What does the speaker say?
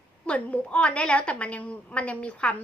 เหมือน move on ได้แล้ว แต่มันยังมีความ